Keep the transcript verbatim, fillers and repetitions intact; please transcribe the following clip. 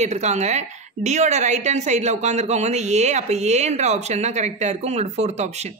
கேட்டிருக்காங்க. டியோட right hand சைடில் உட்காந்துருக்கவங்க வந்து ஏ. அப்போ ஏன்ற ஆப்ஷன் தான் கரெக்டாக இருக்கும் உங்களோட ஃபோர்த் ஆப்ஷன்.